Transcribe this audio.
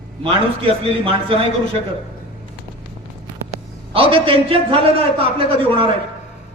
माणुसकी असलेली माणसं नाही करू शकत. अहो, ते त्यांचेच झाले नाही तर आपले कधी होणार आहे?